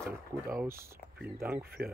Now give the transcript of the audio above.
Gut aus. Vielen Dank für